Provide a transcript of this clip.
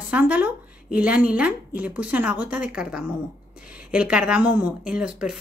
Sándalo, ylang ylang y le puse una gota de cardamomo. El cardamomo en los perfumes.